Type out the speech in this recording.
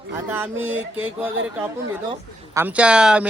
आता आम्ही केक वगैरे कापून घेतो. आमच्या.